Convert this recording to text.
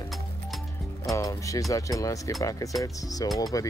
She's actually a landscape architect. So over the